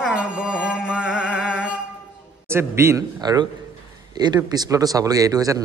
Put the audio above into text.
হৈছে বিন আৰু এইটো পিছফালতো চাবলগীয়া, এইটো হৈছে।